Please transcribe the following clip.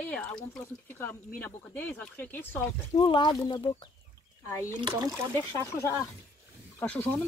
Algum falou assim que fica milho na boca deles, vai que solta. No lado, na boca. Aí então não pode deixar sujar. Ficar sujando.